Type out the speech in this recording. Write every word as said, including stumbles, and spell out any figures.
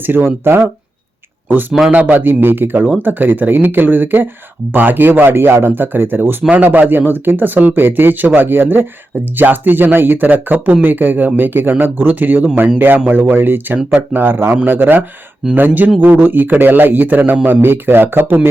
ಇರುವಂತ ಉಸ್ಮಾನಾಬಾದಿ ಮೇಕೆಗಳು ಅಂತ ಕರೀತಾರೆ. ಇನ್ನು ಕೆಲವರು ಇದಕ್ಕೆ ಬಾಗೇವಾಡಿ ಆಡಂತ ಕರೀತಾರೆ. ಉಸ್ಮಾನಾಬಾದಿ ಅನ್ನೋದಕ್ಕಿಂತ ಸ್ವಲ್ಪ ಯಥೇಚ್ಛವಾಗಿ, ಅಂದ್ರೆ ಜಾಸ್ತಿ ಜನ ಈ ತರ ಕಪ್ಪು ಮೇಕೆ ಮೇಕೆಗಳನ್ನ ಗುರುತು ಹಿಡಿಯೋದು ಮಂಡ್ಯ, ಮಳವಳ್ಳಿ, ಚನ್ನಪಟ್ಟಣ, ರಾಮನಗರ, ನಂಜನಗೂಡು ಈ ಕಡೆ ಎಲ್ಲ ಈ ತರ ನಮ್ಮ ಮೇಕೆ ಕಪ್ಪು.